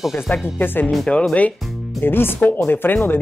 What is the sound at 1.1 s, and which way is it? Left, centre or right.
Speech, left.